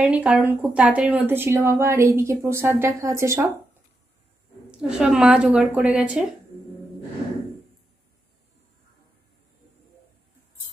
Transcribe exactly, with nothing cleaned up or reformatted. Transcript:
কারণ খুব তাড়াতাড়ির মধ্যে ছিল বাবা। আর এইদিকে প্রসাদ রাখা আছে, সব সব মা জোগাড় করে গেছে।